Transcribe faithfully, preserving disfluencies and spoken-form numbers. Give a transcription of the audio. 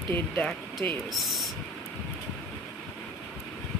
Didacteus.